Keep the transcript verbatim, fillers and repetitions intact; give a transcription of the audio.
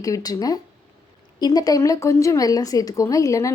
விட்டுருங்க. இந்த டைமில் கொஞ்சம் வெல்லம் சேர்த்துக்கோங்க, இல்லைன்னா.